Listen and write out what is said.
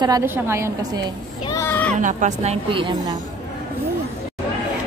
Sarado siya ngayon kasi ano na, past 9 p.m. na.